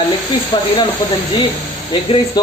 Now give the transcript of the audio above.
Leg piece பார்த்தீங்கன்னா 35, egg rice.